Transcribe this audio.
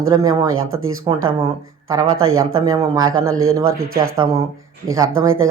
అందులో మేము ఎంత తీసుకుంటాము, తర్వాత ఎంత మేము మాకన్నా లేని వారికి ఇచ్చేస్తాము, మీకు అర్థమైతే.